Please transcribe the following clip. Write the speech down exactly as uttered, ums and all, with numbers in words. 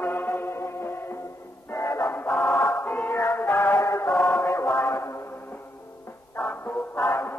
แม้ลำบากเพียงใดก็ไม่หวั่น ตั้งผูกพัน